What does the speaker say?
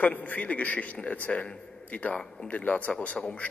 Könnten viele Geschichten erzählen, die da um den Lazarus herum.